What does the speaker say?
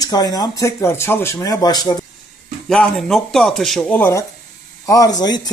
Kaynağım tekrar çalışmaya başladı. Yani nokta atışı olarak arızayı.